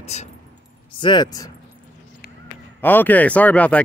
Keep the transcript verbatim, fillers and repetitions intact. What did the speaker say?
Sit. Okay, sorry about that.